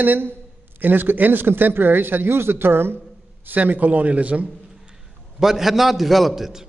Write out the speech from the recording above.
Lenin and his contemporaries had used the term semicolonialism, but had not developed it.